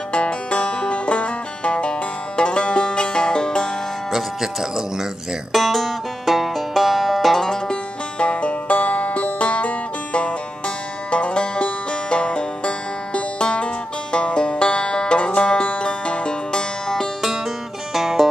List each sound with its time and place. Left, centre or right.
0.1 s music: left
4.1 s speech: centre
5.5 s banjo: centre
7.7 s music: left
17.9 s music: centre